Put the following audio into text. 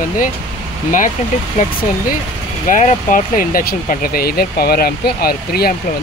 வந்து magnetic flux வந்து வேறு பார்ட்டில் இண்டக்ஷன் பண்ணுறது, இதர் பவர் ஆம்ப்பு R pre ஆம்பில் வந்து.